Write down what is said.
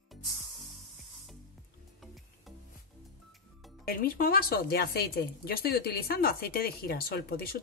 El mismo vaso de aceite. Yo estoy utilizando aceite de girasol, podéis